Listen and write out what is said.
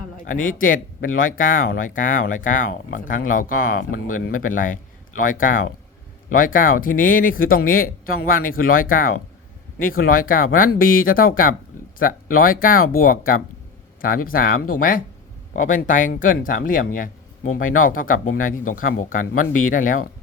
อันนี้ 7 เป็น109 109 109บางครั้งเราก็มึนๆไม่เป็นไร109 109ทีนี้นี่คือตรงนี้ช่องว่างนี่คือ109นี่คือ109เพราะฉะนั้น b จะเท่ากับ109บวกกับ33ถูกไหมเพราะเป็น triangle สามเหลี่ยมไงมุมภายนอกเท่ากับมุมในที่ตรงข้ามบวกกันมัน b ได้แล้ว